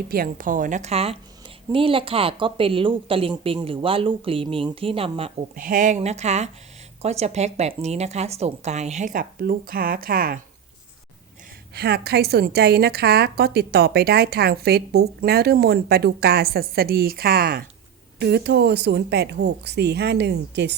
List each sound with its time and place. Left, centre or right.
0.1 s a woman's voice: right
5.5 s speech: right
11.7 s a woman's voice: right